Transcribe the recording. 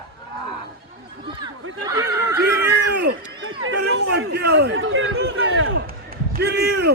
Кирилл! Ты рывок делай! Кирилл!